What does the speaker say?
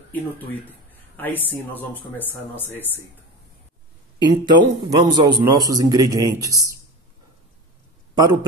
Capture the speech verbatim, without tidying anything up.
e no Twitter. Aí sim nós vamos começar a nossa receita. Então, vamos aos nossos ingredientes. Para o